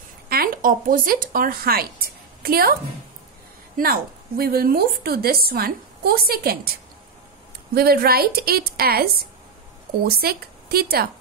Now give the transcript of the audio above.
And opposite or height. Clear? Now we will move to this one, cosecant. We will write it as cosec theta.